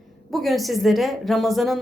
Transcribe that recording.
Bugün sizlere Ramazan'ın